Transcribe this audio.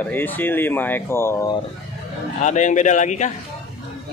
Isi 5 ekor. Ada yang beda lagi kah?